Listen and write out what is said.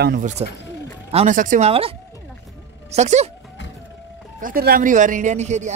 आउनुपर्छ। आउन सक्छौ उहाँबाट? सक्छौ? कति राम्री भएर हिँड्यो नि फेरि।